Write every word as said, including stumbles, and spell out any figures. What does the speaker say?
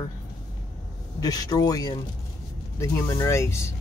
Destroying the human race.